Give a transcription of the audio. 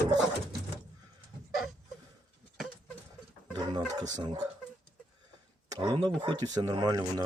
Дурна така самка. Але вона в охоті все нормально, вона.